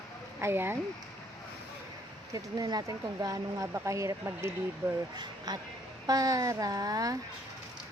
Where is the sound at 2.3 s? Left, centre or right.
Right.